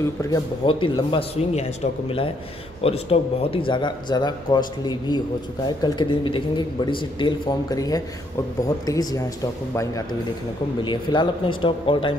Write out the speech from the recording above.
ऊपर गया, बहुत ही लंबा स्विंग यहाँ स्टॉक को मिला है और स्टॉक बहुत ही ज़्यादा कॉस्टली भी हो चुका है। कल के दिन भी देखेंगे एक बड़ी सी टेल फॉर्म करी है और बहुत तेज़ यहाँ स्टॉक को बाइंग आते हुए देखने को मिली है। फिलहाल अपना stock all time